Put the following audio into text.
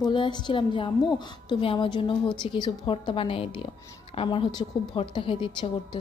বলে আসছিলাম যে আম্মু তুমি আমার জন্য হচ্ছে কিছু ভর্তা বানিয়ে দিও, আমার হচ্ছে খুব ভর্তা খেতে ইচ্ছা করতে।